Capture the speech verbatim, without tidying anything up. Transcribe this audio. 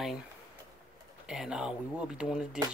And uh, we will be doing the digital.